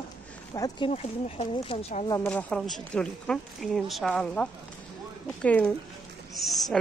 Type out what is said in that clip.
وعاد كاين واحد المحل نيت ان شاء الله مرة أخرى نشدو لكم ان شاء الله. وكاين.